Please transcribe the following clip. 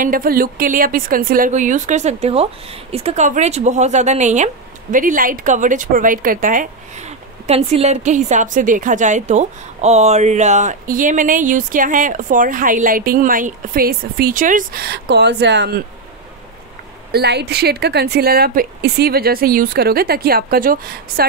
Kind of look के लिए आप इस कंसीलर को यूज़ कर सकते हो। इसका कवरेज बहुत ज़्यादा नहीं है, very light coverage provide करता है कंसीलर के हिसाब से देखा जाए तो। और ये मैंने यूज़ किया है for highlighting my face features, cause light shade का कंसीलर आप इसी वजह से यूज़ करोगे ताकि आपका जो